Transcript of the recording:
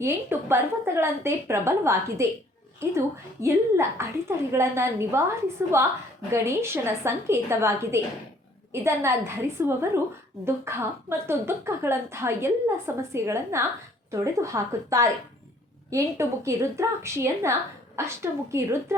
8 ಪರ್ವತಗಳಂತೆ ಪ್ರಬಲವಾಗಿದೆ. ಇದು ಎಲ್ಲ ಅಡೆತಡೆಗಳನ್ನು ನಿವಾರಿಸುವ ಗಣೇಶನ ಸಂಕೇತವಾಗಿದೆ. ಇದನ್ನು ಧರಿಸುವವರು ದುಃಖ ಮತ್ತು ದುಃಖಗಳಂತಹ ಎಲ್ಲ ಸಮಸ್ಯೆಗಳನ್ನು ತೊಡೆದು ಹಾಕುತ್ತಾರೆ. ಎಂಟು ಮುಖಿ ರುದ್ರಾಕ್ಷಿಯನ್ನ ಅಷ್ಟಮುಖಿ ರುದ್ರ.